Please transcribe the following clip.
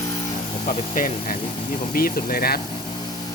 ผมปรับเป็นเส้นนี่ผมบี้สุดเลยนะครับ